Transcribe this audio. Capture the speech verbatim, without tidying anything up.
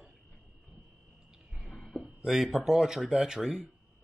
The proprietary battery.